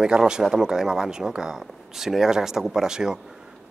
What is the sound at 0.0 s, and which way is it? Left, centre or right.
Speech, centre.